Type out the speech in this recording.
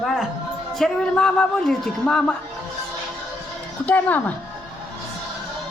बाळा शर्विल मामा बोलली होती की मामा कुठं आहे मामा?